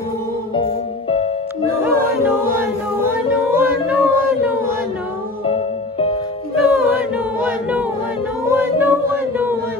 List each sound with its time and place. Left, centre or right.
0.6 s music: centre
1.8 s music: centre
2.6 s a sound: centre
5.5 s music: centre
6.7 s chant: centre
8.5 s a sound: centre